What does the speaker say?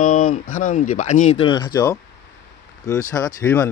하는 이제 많이들 하죠. 그 차가 제일 많을.